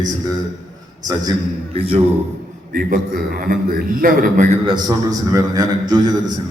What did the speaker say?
ബേസിൽ, സജിൻ, ലിജോ, ദീപക്, ആനന്ദ് എല്ലാവരും ഭയങ്കര രസമുള്ളൊരു സിനിമയായിരുന്നു. ഞാൻ എൻജോയ് ചെയ്തൊരു സിനിമ.